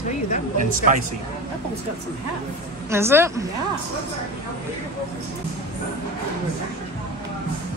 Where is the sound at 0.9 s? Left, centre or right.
Right.